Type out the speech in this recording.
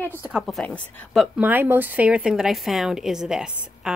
Yeah, just a couple things. But my most favorite thing that I found is this.